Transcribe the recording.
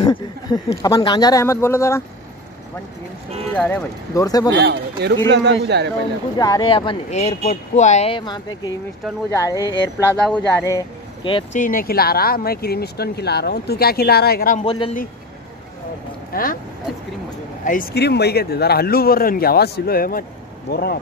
अपन कहाँ जा रहे हैं अहमद, बोलो जरा। अपन क्रीम स्टोन को जा रहे हैं भाई। दूर से बोलो। एरो प्लाजा को जा रहे हैं पहले। को जा रहे हैं अपन, एयरपोर्ट को आए, वहाँ पे क्रीम स्टोन को जा रहे हैं, एयर प्लाजा को जा रहे हैं। KFC इन्हें खिला रहा, मैं क्रीम स्टोन खिला रहा हूँ। तू क्या खिला रहा है इकराम, बोल जल्दी। हाँ? Ice cream. Ice cream भाई कहते, जरा हल्लू बोल रहे हैं, उनकी आवाज़ स्लो है, मैं बोल रहा हूँ।